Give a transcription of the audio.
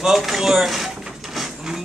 Vote for.